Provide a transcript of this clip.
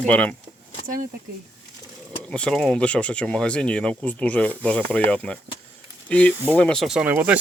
Беремо. Це не такий. Ну, все одно воно дешевше, ніж в магазині, і на вкус дуже даже приятне. І були ми з Оксаною в Одесі.